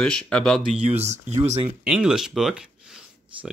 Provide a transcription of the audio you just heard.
About the using English book. So